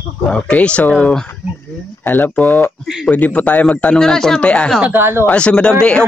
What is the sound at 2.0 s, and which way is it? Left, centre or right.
Speech, left.